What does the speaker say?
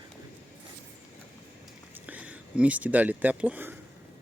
У місті далі тепло.